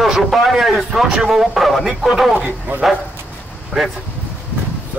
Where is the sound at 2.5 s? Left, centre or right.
Right.